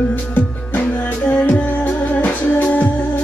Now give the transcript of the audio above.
Nataraja.